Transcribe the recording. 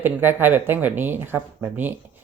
เป็นคล้ายๆแบบแท่งแบบนี้นะครับ แบบนี้